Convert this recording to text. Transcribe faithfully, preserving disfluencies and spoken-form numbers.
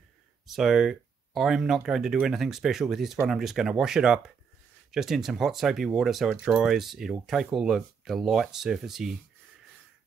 So I'm not going to do anything special with this one. I'm just going to wash it up just in some hot soapy water so it dries. It'll take all the, the light surfacey